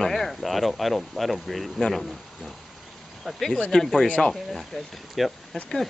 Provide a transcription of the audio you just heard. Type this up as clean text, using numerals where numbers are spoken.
No, I don't breed. No. You just But big one's not keep 'em for yourself. doing anything, that's good. Yep. That's good.